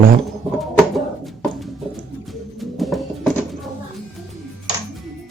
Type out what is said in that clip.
นะครับ